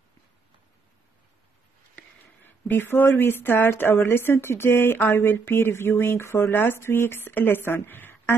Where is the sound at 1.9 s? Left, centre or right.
Left.